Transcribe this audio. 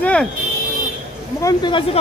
Maka ni teka.